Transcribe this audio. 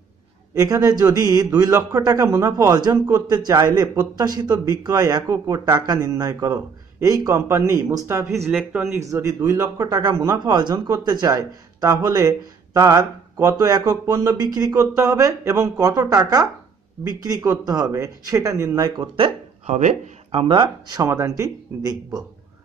এখানে যদি 2 লক্ষ টাকা মুনাফা অর্জন করতে চাইলে প্রত্যাশিত বিক্রয় একক ও টাকা নির্ণয় করো। এই কোম্পানি মুস্তাফিজ ইলেকট্রনিক্স যদি 2 লক্ষ টাকা মুনাফা অর্জন করতে চায়, তাহলে তার কত একক পণ্য বিক্রি করতে হবে এবং কত টাকা বিক্রি করতে হবে সেটা নির্ণয় করতে হবে। আমরা সমাধানটি দেখব।